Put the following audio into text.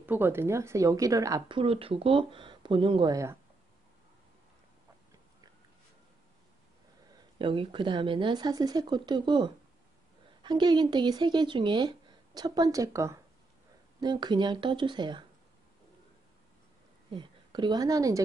예쁘거든요. 그래서 여기를 앞으로 두고 보는 거예요. 여기 그 다음에는 사슬 3코 뜨고 한길긴뜨기 3개 중에 첫 번째 거는 그냥 떠주세요. 네. 그리고 하나는 이제